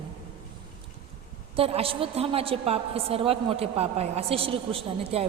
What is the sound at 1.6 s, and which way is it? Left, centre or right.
A woman's voice, right.